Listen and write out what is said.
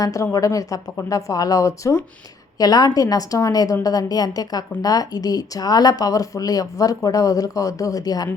మంత్రం కూడా మీరు తప్పకుండా ఫాలో అవ్వచ్చు. ఎలాంటి నష్టం అనేది ఉండదండి. అంతేకాకుండా ఇది చాలా పవర్ఫుల్, ఎవ్వరు కూడా వదులుకోవద్దు. ఇది.